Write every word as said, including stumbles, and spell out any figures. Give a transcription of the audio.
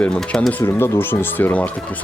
Vermiyorum. Kendi sürümde dursun istiyorum artık bu.